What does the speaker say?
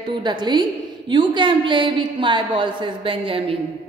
To duckling. "You can play with my ball," says Benjamin.